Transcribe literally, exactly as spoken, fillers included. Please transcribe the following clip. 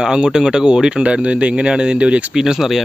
അങ്ങോട്ടും ഇങ്ങോട്ടൊക്കെ ഓടിയിട്ടുണ്ടായിരുന്നു. ഇതിന്റെ എങ്ങനെയാണ് ഇതിന്റെ ഒരു എക്സ്പീരിയൻസ് എന്നറിയാൻ.